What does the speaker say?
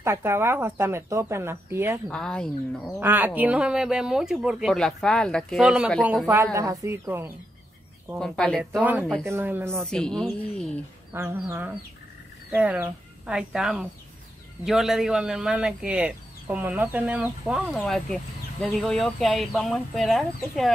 Hasta acá abajo, hasta me topan las piernas. Ay, no. Ah, aquí no se me ve mucho porque por la falda, que solo me pongo faldas así con paletones para que no se me note mucho. Ajá. Pero ahí estamos. Yo le digo a mi hermana que como no tenemos cómo, a que le digo yo que ahí vamos a esperar que se